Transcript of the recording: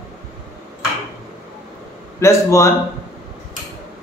plus 1।